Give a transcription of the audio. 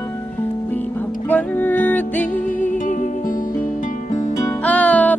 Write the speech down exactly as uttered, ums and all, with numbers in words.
We are worthy of.